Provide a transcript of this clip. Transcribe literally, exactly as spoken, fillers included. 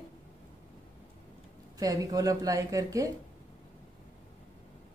Fevicol apply करके।